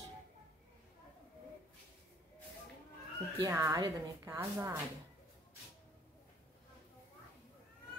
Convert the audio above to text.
Aqui é a área da minha casa, a área.